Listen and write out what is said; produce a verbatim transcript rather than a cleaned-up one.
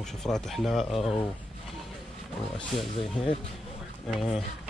وشفرات حلاقة و... وأشياء زي هيك. آه.